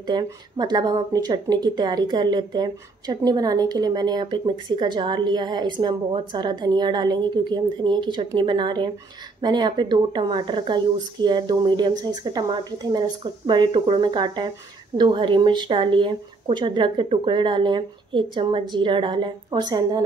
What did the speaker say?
हैं, मतलब हम अपनी चटनी की तैयारी कर लेते हैं। चटनी बनाने के लिए मैंने यहाँ पे एक मिक्सी का जार लिया है। इसमें हम बहुत सारा धनिया डालेंगे क्योंकि हम धनिया की चटनी बना रहे हैं। मैंने यहाँ पे 2 टमाटर का यूज़ किया है, 2 मीडियम साइज़ के टमाटर थे, मैंने उसको बड़े टुकड़ों में काटा है। 2 हरी मिर्च डाली है, कुछ अदरक के टुकड़े डाले हैं, 1 चम्मच जीरा डाला है और सेंधा।